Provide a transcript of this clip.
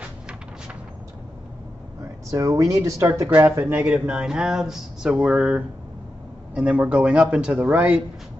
All right, so we need to start the graph at negative 9 halves. And then we're going up and to the right.